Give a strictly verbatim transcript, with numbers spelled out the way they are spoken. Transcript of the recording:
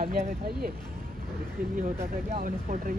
जामिया में था ये, और इसके लिए होता था क्या ऑन स्पॉट।